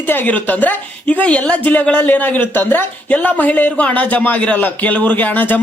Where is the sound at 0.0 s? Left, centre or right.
Left.